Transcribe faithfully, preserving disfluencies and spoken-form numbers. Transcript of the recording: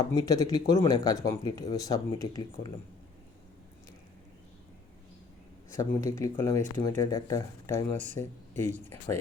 সাবমিটটাতে click করবো, মানে কাজ কমপ্লিট। এবার সাবমিটে ক্লিক করলাম, সাবমিটে ক্লিক করলাম, এস্টিমেটেড একটা টাইম আসছে, এই হয়ে।